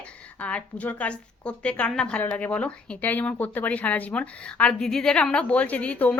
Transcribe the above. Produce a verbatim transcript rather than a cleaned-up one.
আর পুজোর কাজ করতে কার না ভালো লাগে বলো? এটাই যেমন করতে পারি সারা জীবন। আর দিদিদের আমরা বলছি, দিদি তোমরা।